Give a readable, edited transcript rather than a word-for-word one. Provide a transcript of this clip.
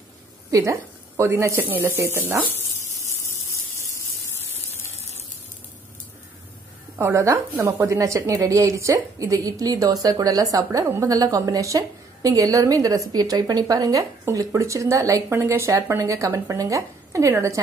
இதை புதினா சட்னியில் சேர்த்துடலாம். அவ்வளோதான், நம்ம புதினா சட்னி ரெடி ஆயிடுச்சு. இது இட்லி தோசை கூட எல்லாம் சாப்பிட ரொம்ப நல்ல காம்பினேஷன். நீங்கள் எல்லாருமே இந்த ரெசிபியை ட்ரை பண்ணி பாருங்க. உங்களுக்கு பிடிச்சிருந்தா லைக் பண்ணுங்க, ஷேர் பண்ணுங்க, கமெண்ட் பண்ணுங்க. அண்ட் என்னோட